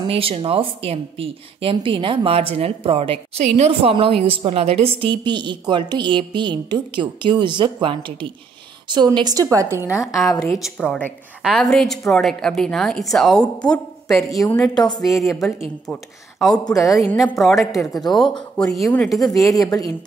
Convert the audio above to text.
Summation of MP. எம்பினா marginal product. So இன்னொரு ஃபார்முலாவும் use பண்ணலாம். That is TP equal to AP into Q. Q is a quantity. So next பார்த்தீங்கன்னா average product. Average product அப்படின்னா it's output per unit of variable input. Output அதாவது என்ன product இருக்குதோ ஒரு யூனிட்டுக்கு variable input.